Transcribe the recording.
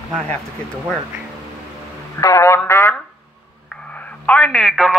I have to get to work. The London? I need the